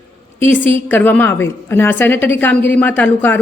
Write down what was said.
EC કરવામાં આવેલ અને આ સેનેટરી કામગીરીમાં તાલુકા.